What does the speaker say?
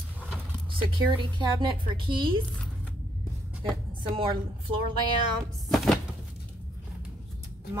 Security cabinet for keys. Got some more floor lamps.